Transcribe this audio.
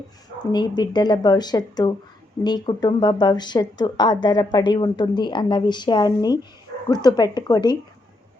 నీ బిడ్డల భవిష్యత్తు, నీ కుటుంబ భవిష్యత్తు ఆధారపడి ఉంటుంది అన్న విషయాన్ని గుర్తుపెట్టుకొని.